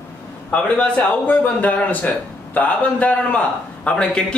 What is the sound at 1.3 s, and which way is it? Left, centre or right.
A man's voice, left.